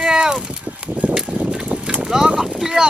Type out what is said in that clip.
ว รอก่อนเดียว